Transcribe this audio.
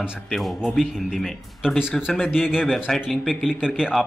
सकते हो, वो भी हिंदी में। तो डिस्क्रिप्शन में दिए गए वेबसाइट लिंक पे क्लिक करके आप।